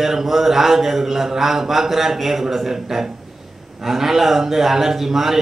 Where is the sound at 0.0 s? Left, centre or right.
Centre.